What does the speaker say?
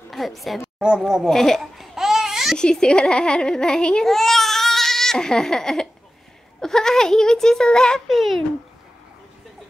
I hope so. Did you see what I had in my hand? What? You were just laughing.